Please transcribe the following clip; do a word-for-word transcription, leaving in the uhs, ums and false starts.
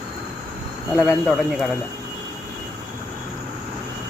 നല്ല വെന്തുടഞ്ഞ് കടല.